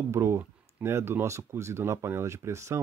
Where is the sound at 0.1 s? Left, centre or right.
Right.